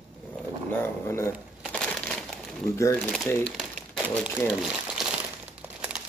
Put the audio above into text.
I do not want to regurgitate on camera.